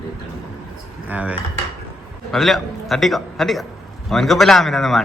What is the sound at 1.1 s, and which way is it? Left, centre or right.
A man's voice, centre.